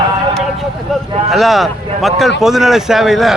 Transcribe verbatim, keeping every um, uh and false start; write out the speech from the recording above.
எல்லாம் மக்கள் பொதுநல சேவையில்.